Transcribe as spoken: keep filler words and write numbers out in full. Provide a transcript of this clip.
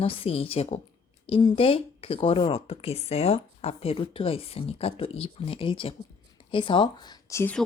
이 제곱인데 그거를 어떻게 했어요? 앞에 루트가 있으니까 또 이분의 일 제곱 해서 지수.